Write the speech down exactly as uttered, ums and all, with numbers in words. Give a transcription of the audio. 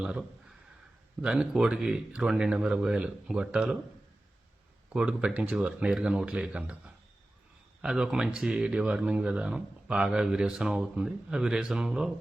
దాన్ని కోడికి రెండు ఎండుమిరపకాయలు గొట్టాలు కోడికి పట్టించేవారు నేరుగా నోట్లో వేయకుండా. అది ఒక మంచి డివార్మింగ్ విధానం. బాగా విరేచనం అవుతుంది. ఆ విరేచనంలో.